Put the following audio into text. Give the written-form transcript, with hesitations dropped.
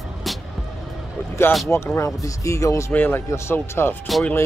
But you guys walking around with these egos, man, like you're so tough. Tory Lanez.